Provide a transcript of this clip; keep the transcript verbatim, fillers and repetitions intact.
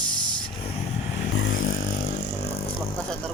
Baktas baktas.